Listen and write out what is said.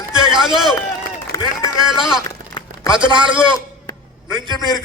అంతేకాదు 2014 నుంచి మీరు.